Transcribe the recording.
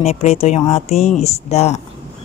Iprito yung ating isda.